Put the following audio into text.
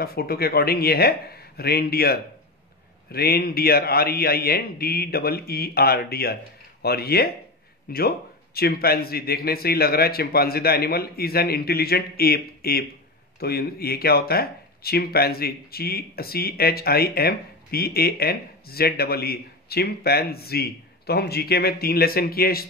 Photo के according ये है reindeer, reindeer REINDEER deer. और ये जो चिंपैंजी, देखने से ही लग रहा है chimpanzee the animal is an intelligent ape, ape. तो ये क्या होता है? Chimpanzee, CHIMPANZEE, chimpanzee. तो हम जीके में 3 लेसन किए।